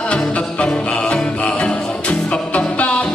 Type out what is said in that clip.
Pa, pa, pa, pa, pa, pa, pa.